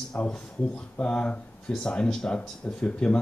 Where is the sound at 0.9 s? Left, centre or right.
Left.